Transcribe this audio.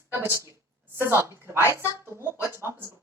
кабачків. Сезон відкривається, тому хочу вам запропонувати.